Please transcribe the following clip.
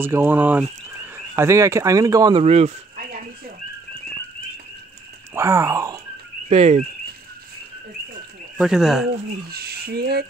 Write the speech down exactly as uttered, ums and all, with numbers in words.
Going on? I think I can, I'm gonna go on the roof. I yeah, me too. Wow. Babe. It's so cool. Look at that. Holy shit.